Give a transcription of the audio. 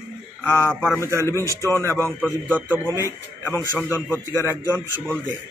Paromita Livingstone এবং প্রদীপ দত্ত ভৌমিক এবং সন্দন পত্রিকার একজন সুবল দে।